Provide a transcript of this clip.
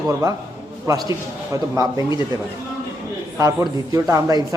করবা, প্লাস্টিক হয়তো ভেঙে যেতে পারে। তারপর দ্বিতীয়টা আমরা।